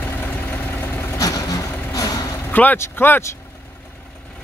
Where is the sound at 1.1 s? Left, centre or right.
Left.